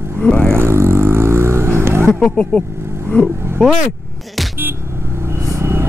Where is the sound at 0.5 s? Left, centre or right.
Right.